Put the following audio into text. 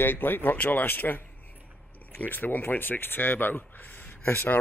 A plate, Vauxhall Astra. It's the 1.6 turbo SR.